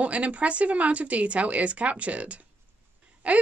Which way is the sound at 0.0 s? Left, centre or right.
Right.